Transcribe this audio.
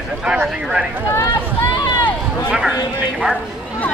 Timers, are you ready? Swimmers, take your marks.